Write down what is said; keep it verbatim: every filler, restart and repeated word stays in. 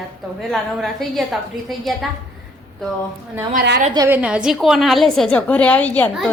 તો વહેલા નવરા થઈ ગયા હતા, ફ્રી થઈ ગયા હતા. તો અને અમારે આરાધ્યાબેન હજી કોણ હાલે છે, જો ઘરે આવી ગયા ને તો.